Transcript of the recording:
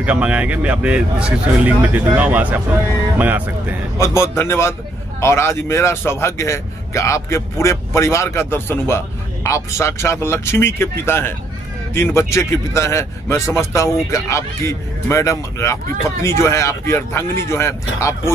का मंगाएंगे, मैं अपने डिस्क्रिप्शन लिंक में दे दूंगा, वहाँ से आप लोग मंगा सकते हैं। बहुत बहुत धन्यवाद। और आज मेरा सौभाग्य है कि आपके पूरे परिवार का दर्शन हुआ। आप साक्षात लक्ष्मी के पिता हैं, 3 बच्चे के पिता हैं। मैं समझता हूं कि आपकी मैडम, आपकी पत्नी जो है, आपकी अर्धांगिनी जो है, आपको।